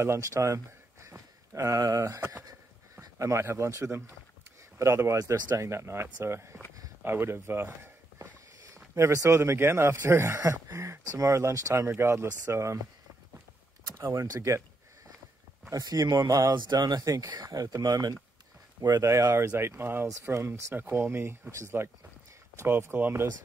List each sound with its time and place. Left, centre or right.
0.0 s speech: right
13.9 s speech: right
15.7 s speech: right
16.5 s speech: right
19.4 s speech: right